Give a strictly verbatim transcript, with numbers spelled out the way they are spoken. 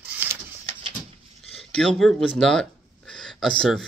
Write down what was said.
Gilbert was not a surfer.